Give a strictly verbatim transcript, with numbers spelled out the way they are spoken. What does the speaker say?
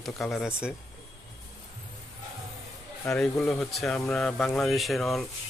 Colour আছে। আর এগুলো হচ্ছে আমরা বাংলাদেশের অল।